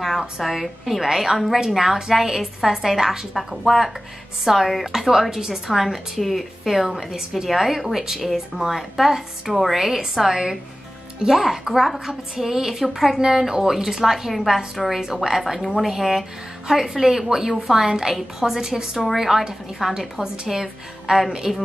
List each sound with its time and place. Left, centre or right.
0.0 s a woman's voice: centre